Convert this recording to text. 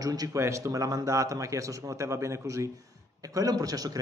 Aggiungi questo, me l'ha mandata, mi ha chiesto secondo te va bene così. E quello è un processo creativo.